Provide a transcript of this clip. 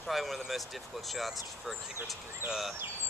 Probably one of the most difficult shots for a keeper to